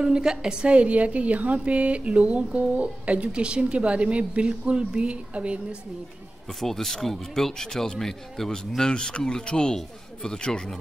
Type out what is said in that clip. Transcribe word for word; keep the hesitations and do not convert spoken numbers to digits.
उन्होंने कहा ऐसा एरिया कि यहाँ पे लोगों को एजुकेशन के बारे में बिल्कुल भी अवेयरनेस नहीं थी। Before this school was built, she tells me, there was no school at all for the children of.